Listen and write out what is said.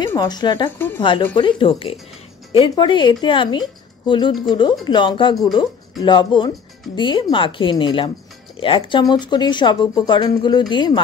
মশলাটা খুব ভালো করে ঢোকে। এরপরে এতে আমি হলুদ গুঁড়ো, লঙ্কা গুঁড়ো, লবণ দিয়ে মাখিয়ে নিলাম। এক চামচ করে সব উপকরণগুলো দিয়ে।